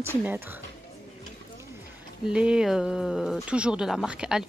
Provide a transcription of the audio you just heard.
Cm. Toujours de la marque.